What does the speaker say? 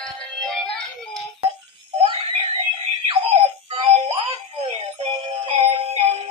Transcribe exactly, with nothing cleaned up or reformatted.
I love you.